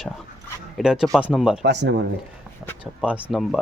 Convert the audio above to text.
আচ্ছা, এটা হচ্ছে 5 নম্বর। 5 নম্বর ভাই। আচ্ছা, 5 নম্বর।